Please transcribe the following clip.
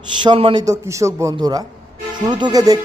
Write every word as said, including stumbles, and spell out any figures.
সম্মানিত কৃষক বন্ধুরা, শুরু থেকে।